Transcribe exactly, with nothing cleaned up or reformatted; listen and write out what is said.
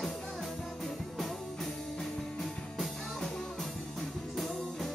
Love, I couldn't hold it. I wanted to control it.